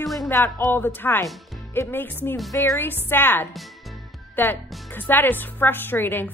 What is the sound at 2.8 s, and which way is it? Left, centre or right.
A woman's voice, left.